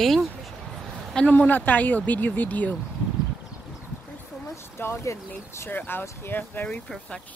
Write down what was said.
Ano muna tayo? Video, video. There's so much dog and nature out here. Very perfection.